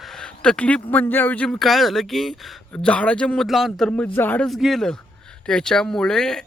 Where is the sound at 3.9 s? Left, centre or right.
Left.